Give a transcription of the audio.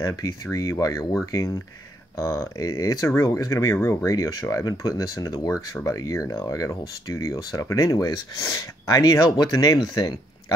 MP3 while you're working. It's going to be a real radio show. I've been putting this into the works for about a year now. I got a whole studio set up. But anyways, I need help what to name the thing.